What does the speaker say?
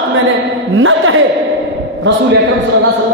मैंने न कहे। रसूल अकरम सल्लल्लाहु अलैहि वसल्लम।